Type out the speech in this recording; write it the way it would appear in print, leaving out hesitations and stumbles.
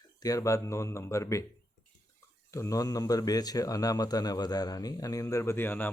ત્યારબાદ નોંધ નંબર 2. તો નોંધ નંબર 2 છે અનામત અને વધારાની. આની અંદર બધી અનામત.